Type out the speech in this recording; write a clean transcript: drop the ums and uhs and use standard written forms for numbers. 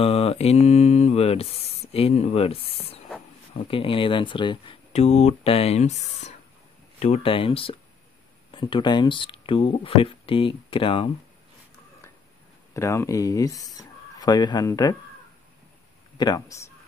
In words. Okay, എങ്ങനെ ഏത് answer? 2 times 2 times 2 times 250 gram is 500 grams.